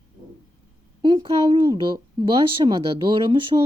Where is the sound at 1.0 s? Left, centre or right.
Centre.